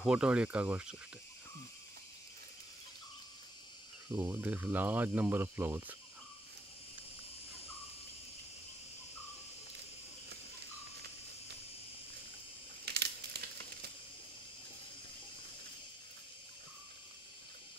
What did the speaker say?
Photo ಹೊಡೆಯೋಕ್ಕಾಗುವಷ್ಟು ಅಷ್ಟೆ. So this large number of flowers.